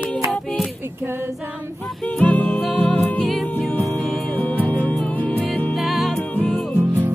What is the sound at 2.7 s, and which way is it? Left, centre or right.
Music, centre.